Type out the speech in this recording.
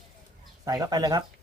ใส่เข้าไปเลยครับ